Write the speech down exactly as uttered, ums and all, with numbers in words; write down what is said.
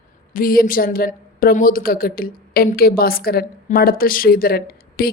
V M Chandran, Pramod Kakkattil, M K Bhaskaran, Madathil Sreedharan, P.